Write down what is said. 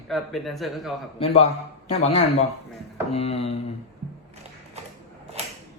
ก็เป็นแดนเซอร์คือเก่าครับผม แม่นบ่งานบ่งานบ่ แม่นครับ อืม